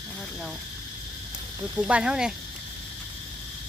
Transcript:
ผักเหนา ไปปลูกบ้านเฮาเนี่ย